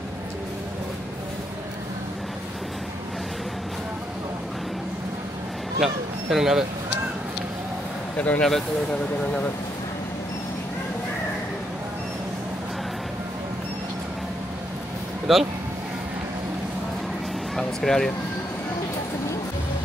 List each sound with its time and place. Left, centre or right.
6.3 s speech: centre
8.2 s speech: left
15.3 s speech: centre
17.6 s speech: centre